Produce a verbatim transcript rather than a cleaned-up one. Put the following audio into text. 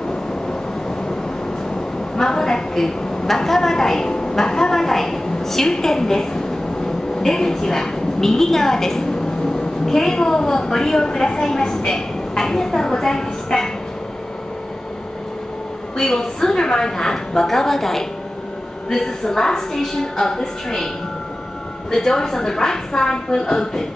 まもなく若葉台、若葉台終点です。出口は右側です。京王をご利用くださいましてありがとうございました。 We will soon arrive at Wakabadai. This is the last station of this train. The doors on the right side will open.